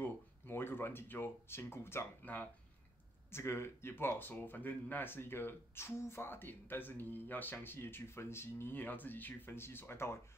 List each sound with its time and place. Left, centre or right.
0.0 s speech: left